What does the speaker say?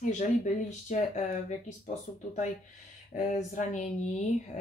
Jeżeli byliście w jakiś sposób tutaj zranieni,